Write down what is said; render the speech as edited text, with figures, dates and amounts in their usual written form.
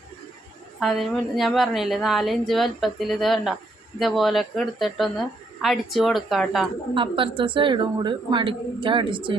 അതിന് മുന്നേ ഞാൻ പറഞ്ഞില്ലേ 4 ഇഞ്ച് വലുപ്പത്തിൽ ഇത് കണ്ടോ, ഇതേപോലെയൊക്കെ എടുത്തിട്ടൊന്ന് അടിച്ചു കൊടുക്കാം കേട്ടോ. അപ്പുറത്തെ സൈഡും കൂടി മടക്കി അടിച്ച്.